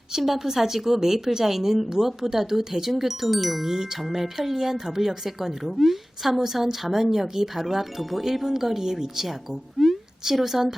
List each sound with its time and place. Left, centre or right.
0.2 s a woman's voice: centre
3.7 s a woman's voice: centre
9.2 s speech: centre
10.3 s a woman's voice: centre